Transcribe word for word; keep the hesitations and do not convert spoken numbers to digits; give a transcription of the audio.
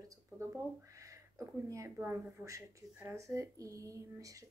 Bardzo podobał. Ogólnie byłam we Włoszech kilka razy i myślę, że